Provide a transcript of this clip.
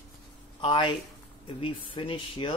We finish here.